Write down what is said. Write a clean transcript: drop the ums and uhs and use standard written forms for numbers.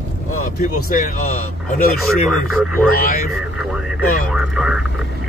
People saying another streamer's live.